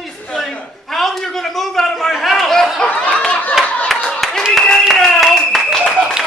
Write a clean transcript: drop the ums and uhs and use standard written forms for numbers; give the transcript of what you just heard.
Explain how you're going to move out of my house. Any day now.